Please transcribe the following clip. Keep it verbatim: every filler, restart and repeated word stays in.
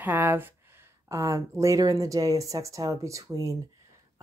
Have um, later in the day a sextile between